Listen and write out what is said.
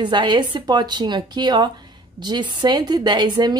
Usar esse potinho aqui, ó, de 110 ml.